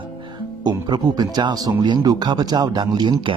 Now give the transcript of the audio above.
องค์พระผู้เป็นเจ้าทรงเลี้ยงดูข้าพเจ้าดังเลี้ยงแกะ